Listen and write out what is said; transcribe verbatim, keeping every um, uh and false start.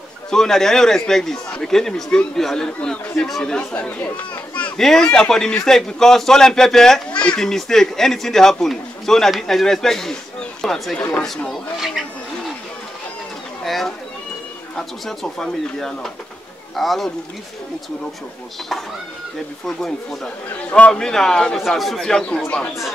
So now they don't respect this. Make any mistake, do I let we beg say. These are for the mistake because salt and pepper, it can mistake. Anything they happen. So now the, now the respect this. I thank you once more. And I two sets of family there now. I will do brief introduction first. Then before going further. Oh, me na Mister Sufyan Koroma.